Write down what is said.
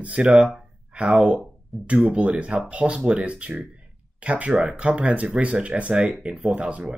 Consider how doable it is, how possible it is to capture a comprehensive research essay in 4,000 words.